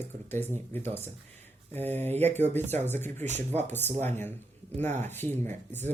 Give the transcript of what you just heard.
Крутезні відоси. Як і обіцяв, закріплю ще два посилання на фільми з